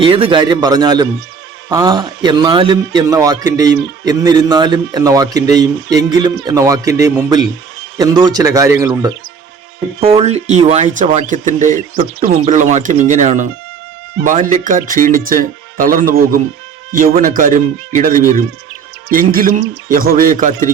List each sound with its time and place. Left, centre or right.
0.0 s speech: right